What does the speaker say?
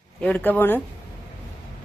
എവിടുക്ക പോണ്?